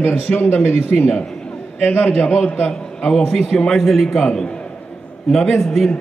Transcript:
Versión da medicina é darlle a volta ao oficio máis delicado. Na vez de.